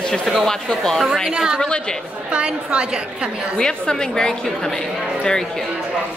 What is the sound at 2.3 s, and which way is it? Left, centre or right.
Speech, right.